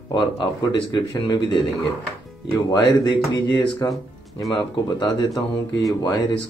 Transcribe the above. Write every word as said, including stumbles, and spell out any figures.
और आपको डिस्क्रिप्शन में भी दे देंगे। ये वायर देख लीजिए इसका, ये मैं आपको बता देता हूँ कि ये वायर इस।